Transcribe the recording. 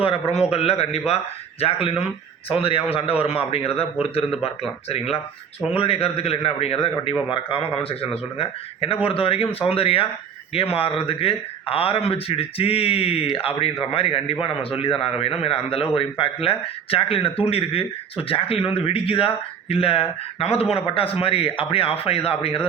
வர ப்ரோமோக்களில் கண்டிப்பாக ஜாக்லினும் சௌந்தர்யாவும் சண்டை வருமா அப்படிங்கிறத பொறுத்திருந்து பார்க்கலாம். சரிங்களா? ஸோ உங்களுடைய கருத்துக்கள் என்ன அப்படிங்கிறத கண்டிப்பாக மறக்காமல் கமெண்ட் செக்ஷனில் சொல்லுங்கள். என்னை பொறுத்த வரைக்கும் சௌந்தர்யா கேம் ஆடுறதுக்கு ஆரம்பிச்சிடுச்சு அப்படின்ற மாதிரி கண்டிப்பாக நம்ம சொல்லி தான் ஆக வேணும். ஏன்னா அந்தளவு ஒரு இம்பேக்டில் ஜாக்லினை தூண்டியிருக்கு. ஸோ ஜாக்லின் வந்து வெடிக்குதா இல்லை நமத்து போன பட்டாசு மாதிரி அப்படியே ஆஃப் ஆகுதா அப்படிங்கிறத.